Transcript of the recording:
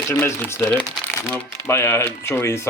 Vazgeçilmez cipsleri. Bayağı çoğu insan.